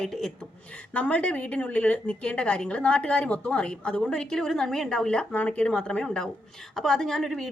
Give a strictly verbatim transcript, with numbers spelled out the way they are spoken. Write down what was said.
എത്തും. നമ്മളുടെ വീടിനുള്ളിൽ നിൽക്കേണ്ട കാര്യങ്ങൾ നാട്ടുകാർ മൊത്തം അറിയും. അതുകൊണ്ട് ഒരിക്കലും ഒരു നന്മയും ഉണ്ടാവില്ല, നാണക്കേട് മാത്രമേ ഉണ്ടാവൂ. അപ്പോൾ അത് ഞാനൊരു.